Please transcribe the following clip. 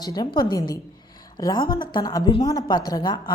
పొందింది. రావణ తన అభిమాన పాత్రగా.